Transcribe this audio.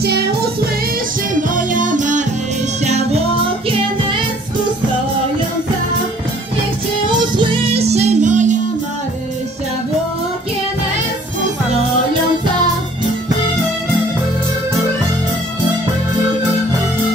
Cię usłyszy moja Marysia w okieneczku stojąca. Niech cię usłyszy moja Marysia w okieneczku stojąca.